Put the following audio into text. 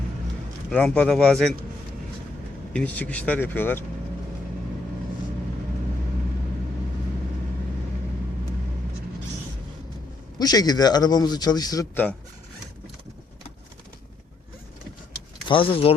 Rampada bazen iniş çıkışlar yapıyorlar. Bu şekilde arabamızı çalıştırıp da fazla zor.